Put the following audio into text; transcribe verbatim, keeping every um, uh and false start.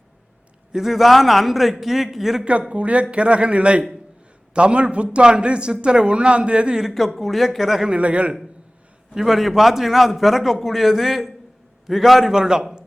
இதுதான் அன்றைக்கு இருக்கக்கூடிய கிரக நிலை. தமிழ் புத்தாண்டு சித்திரை ஒன்றாம் தேதி இருக்கக்கூடிய கிரக நிலைகள். இப்போ நீங்கள் பார்த்தீங்கன்னா அது பிறக்கக்கூடியது விகாரி வருடம்.